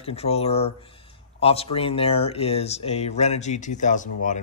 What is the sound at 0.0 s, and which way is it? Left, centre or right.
Speech, centre.